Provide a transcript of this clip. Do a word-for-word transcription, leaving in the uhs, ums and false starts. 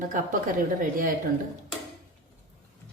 കപ്പക്കറി ഇവിടെ റെഡി ആയിട്ടുണ്ട്.